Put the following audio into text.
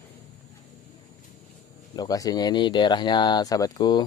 Lokasinya ini daerahnya sahabatku.